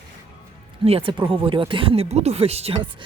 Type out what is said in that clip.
Ну, я це проговорювати не буду весь час.